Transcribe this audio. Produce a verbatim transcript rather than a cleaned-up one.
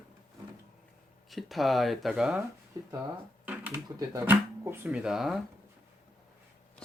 기타에다가 기타 인풋에다가 꼽습니다.